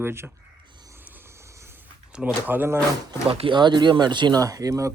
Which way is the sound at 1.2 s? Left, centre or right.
Right.